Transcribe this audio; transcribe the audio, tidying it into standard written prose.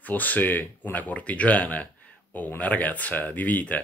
Fosse una cortigiana o una ragazza di vita.